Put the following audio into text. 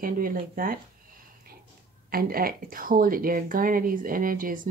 Can do it like that. And I hold it there, garner these energies.